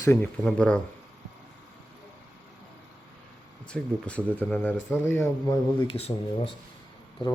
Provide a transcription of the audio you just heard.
Синіх понабирав. Це якби посадити на нерест, але я маю великі сумніви. У нас.